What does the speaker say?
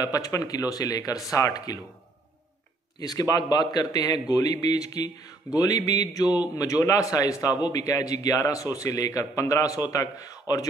55 kilo से लेकर 60 kilo. इसके बाद बात करते हैं गोली बीज की। गोली बीज जो मझोला साइज़ था वो बिका है जी 1100 से लेकर 1500 तक और जो।